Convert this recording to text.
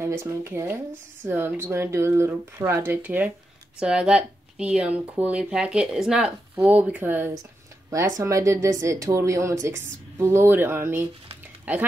Miss Monquez. So I'm just gonna do a little project here. So I got the Kool-Aid packet. It's not full because last time I did this, it totally almost exploded on me. I kind